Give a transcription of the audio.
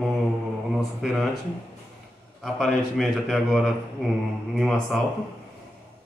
O nosso feirante, aparentemente até agora nenhum assalto.